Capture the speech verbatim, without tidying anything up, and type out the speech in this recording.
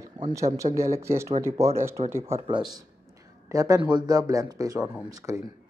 On Samsung Galaxy S twenty-four, S twenty-four Plus, tap and hold the blank space on home screen.